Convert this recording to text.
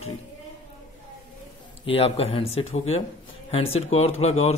ये आपका हैंडसेट हो गया। हैंडसेट को और थोड़ा गौर।